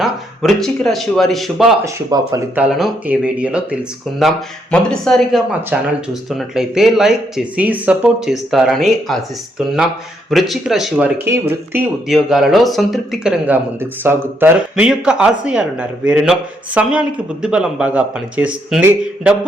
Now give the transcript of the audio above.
వృశ్చిక రాశి వారి శుభ అశుభ ఫలితాలను ఈ వీడియోలో తెలుసుకుందాం. మొదటిసారిగా మా ఛానల్ చూస్తున్నట్లయితే లైక్ చేసి సపోర్ట్ చేస్తారని ఆశిస్తున్నాం. వృశ్చిక రాశి వారికి వృత్తి ఉద్యోగాలలో సంతృప్తికరంగా ముందుకు సాగుతారు. మీ యొక్క ఆశయాలు నెరవేరును. సమయానికి బుద్ధిబలం బాగా పనిచేస్తుంది. డబ్బు.